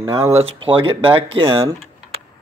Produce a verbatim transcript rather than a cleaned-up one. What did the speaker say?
Now let's plug it back in.